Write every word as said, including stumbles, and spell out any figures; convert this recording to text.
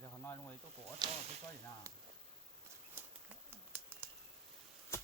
Họ nói rồi tôi có cho tôi cho gì nào.